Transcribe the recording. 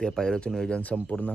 ते पायऱ्याचं नियोजन संपूर्ण.